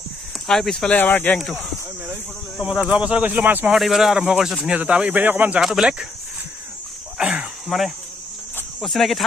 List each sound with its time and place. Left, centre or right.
0.5 s speech: centre
0.8 s speech: left
2.6 s speech: centre
3.7 s speech: centre
5.1 s speech: right
5.6 s speech: centre
7.7 s speech: centre